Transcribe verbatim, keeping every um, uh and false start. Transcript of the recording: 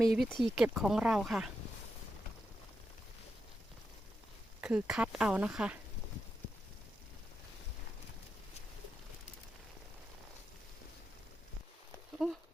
มีวิธีเก็บของเราค่ะ คือคัดเอานะคะ